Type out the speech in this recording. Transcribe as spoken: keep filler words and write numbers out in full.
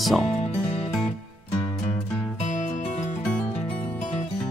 Cents.